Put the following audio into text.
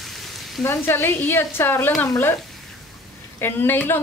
എന്താണെന്ന് വെച്ചാൽ ഈ അച്ചാറിൽ നമ്മൾ എണ്ണയിലൊന്നും